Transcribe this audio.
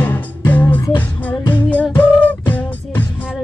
Girls hit you, hallelujah. Girls hit you, hallelujah.